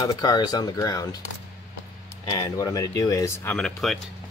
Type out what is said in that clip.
Now the car is on the ground, and what I'm going to do is I'm going to put